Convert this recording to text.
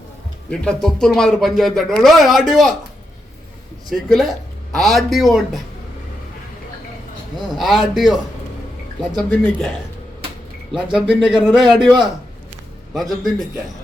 ఇట్లా తొత్తులు మాదిరి పనిచేస్తాడు ఆర్డీఓ. సిగ్గులే ఆర్డీఓ అంట. ఆర్డీఓ లంచం తిన్నికే, లంచం తిన్నికే రే ఆర్డీఓ, లంచం తిన్నికే.